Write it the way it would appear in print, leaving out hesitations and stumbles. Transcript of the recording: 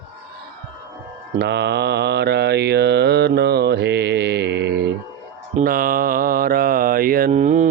Narayan হে Narayan.